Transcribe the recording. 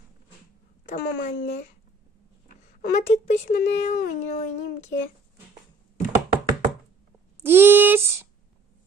Tamam anne. Ama tek başıma ne oyun oynayayım ki? Gir.